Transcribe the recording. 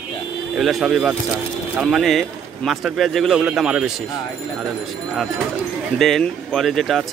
এগুলো সবই বাচ্চা। তার মানে মাস্টার পেয়ার যেগুলো, ওগুলোর দাম আরও বেশি, আরও বেশি। আচ্ছা, দেন পরে যেটা আছে।